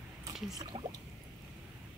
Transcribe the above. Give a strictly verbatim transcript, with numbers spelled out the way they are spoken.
Just.